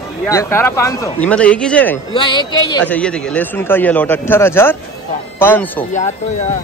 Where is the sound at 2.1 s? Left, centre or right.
Centre.